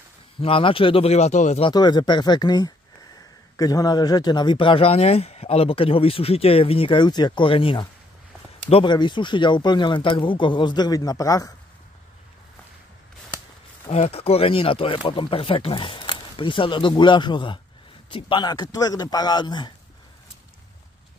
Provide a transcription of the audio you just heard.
No a na čo je dobrý vatovec? Vatovec je perfektný, keď ho narežete na vypražanie, alebo keď ho vysušíte, je vynikajúci jak korenina. Dobre vysušiť a úplne len tak v rukoch rozdrviť na prach. A jak korenina, to je potom perfektné. Prisada do guľašov a cipanáke tvrdé, parádne.